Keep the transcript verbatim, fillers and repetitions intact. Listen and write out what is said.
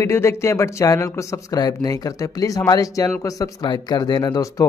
Video देखते हैं but channel को सब्सक्राइब नहीं करते, प्लीज़ हमारे चैनल को सब्सक्राइब कर देना दोस्तों।